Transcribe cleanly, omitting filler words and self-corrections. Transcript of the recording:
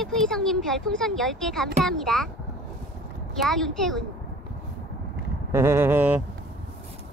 푸이성님 별풍선 10개 감사합니다. 야 윤태훈.